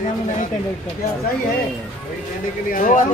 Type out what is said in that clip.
नहीं कंडक्ट करता। सही है।